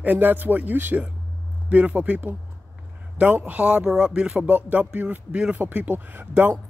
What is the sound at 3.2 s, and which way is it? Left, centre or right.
Speech, right.